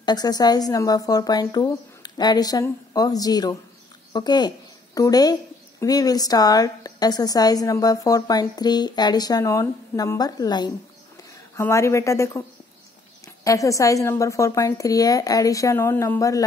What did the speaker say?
Exercise number 4.2, addition of 0. Okay, today we will start exercise number 4.3, addition on number line. हमारी बेटा देखो exercise number 4.3 है addition on number.